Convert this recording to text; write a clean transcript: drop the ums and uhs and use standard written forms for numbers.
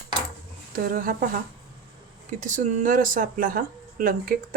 तर हा पहा, किती सुंदर असा आपला हा प्लम केक.